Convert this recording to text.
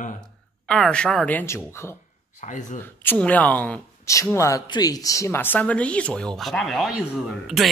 22.9克。啥意思？重量轻了最起码1/3左右吧。不达标意思是。对。